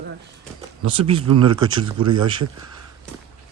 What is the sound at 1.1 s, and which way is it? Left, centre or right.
Speech, centre.